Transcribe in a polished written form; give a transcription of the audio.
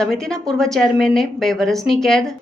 સમિતિના પૂર્વ ચેરમેનને 2 વર્ષની કેદ.